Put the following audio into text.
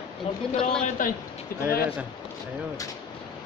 Oh, picture ako kayo, tay. Ito kayo. Ayun, ito. Ayun.